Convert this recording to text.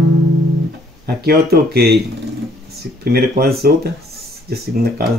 Aqui eu toquei a primeira corda solta e a segunda casa.